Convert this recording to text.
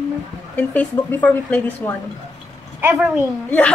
In Facebook before we play this one. Everwing. Yeah.